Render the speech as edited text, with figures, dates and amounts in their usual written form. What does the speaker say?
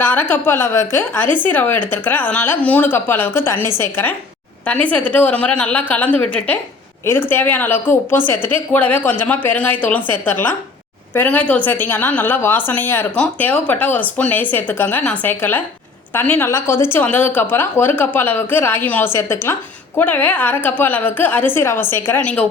அரை கப்பு அளவுக்கு அரிசி ரவை எடுத்துருக்கிறேன். அதனால் 3 கப்பு அளவுக்கு தண்ணி சேர்க்குறேன். தண்ணி சேர்த்துட்டு ஒரு முறை நல்லா கலந்து விட்டுட்டு இதுக்கு தேவையான அளவுக்கு உப்பும் சேர்த்துட்டு கூடவே கொஞ்சமாக பெருங்காயத்தூளும் சேர்த்துடலாம். பெருங்காயத்தூள் சேர்த்திங்கன்னா நல்லா வாசனையாக இருக்கும். தேவைப்பட்டால் ஒரு ஸ்பூன் நெய் சேர்த்துக்கோங்க, நான் சேர்க்கலை. தண்ணி நல்லா கொதித்து வந்ததுக்கப்புறம் 1 கப் அளவுக்கு ராகி மாவு சேர்த்துக்கலாம். கூடவே அரை கப்பு அளவுக்கு அரிசி ரவை சேர்க்குறேன். நீங்கள்